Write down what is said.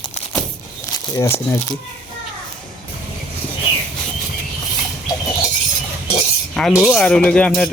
এই আছেন আর কি। আলু আর হইলো গিয়ে আপনার।